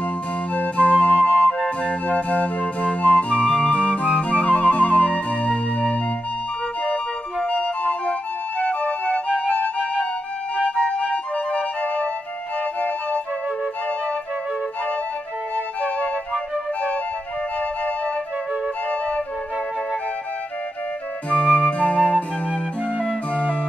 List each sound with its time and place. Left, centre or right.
0.6 s flute: left
1.8 s music: left
7.4 s music: left
17.6 s flute: left
21.3 s flute: left